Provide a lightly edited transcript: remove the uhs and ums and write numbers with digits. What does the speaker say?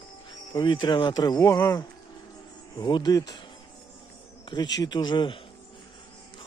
Повітряна тривога гудить, кричить уже.